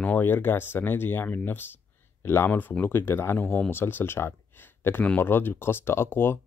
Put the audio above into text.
هو يرجع السنة دي يعمل نفس اللي عمله في ملوك الجدعنة، وهو مسلسل شعبي، لكن المرة دي بقصد أقوى.